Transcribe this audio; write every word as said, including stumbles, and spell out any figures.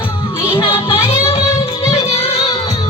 ఇహ పరమందున.